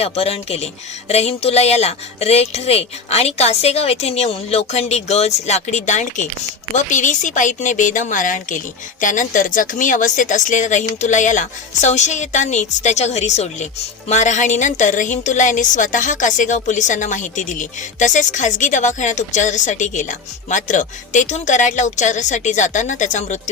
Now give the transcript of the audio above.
अपहरण केले. रहीमतुल्ला याला रेठरे आणि कासेगाव येथे नेऊन लोखंडी गज, लाकडी दांडके व PVC पाईपने बेदम मारहाण केली. त्यानंतर जखमी अवस्थेत असलेल्या रहीमतुल्ला याला संशयितांनीच त्याच्या घरी सोडले. मारहाणीनंतर रहीमतुल्ला यांनी स्वतः कासेगाव पोलिसांना माहिती दिली. तसेच खासगी दवाखान्यात उपचारासाठी गेला. मात्र तेथून कराडला उपचारासाठी जाताना त्याचा मृत्यू.